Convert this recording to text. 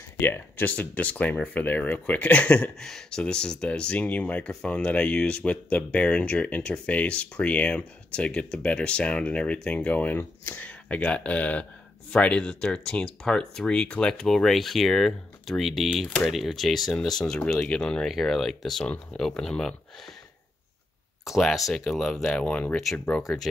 Yeah, just a disclaimer for there real quick. So this is the Zingyou microphone that I use with the Behringer interface preamp to get the better sound and everything going. I got a Friday the 13th Part 3 collectible right here. 3D Freddy or Jason. This one's a really good one right here. I like this one. Open him up. Classic. I love that one. Richard Broker,